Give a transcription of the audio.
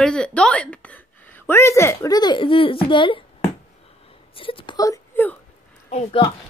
Where is it? No! Where is it? What is it? Is it dead? Is it its blood? Ew. Oh god.